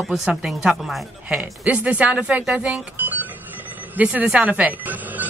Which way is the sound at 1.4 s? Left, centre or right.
Right.